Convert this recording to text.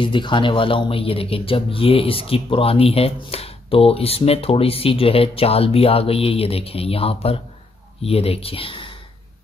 दिखाने वाला हूँ मैं। ये देखें, जब ये इसकी पुरानी है तो इसमें थोड़ी सी जो है चाल भी आ गई है। ये देखें यहाँ पर, ये देखिए।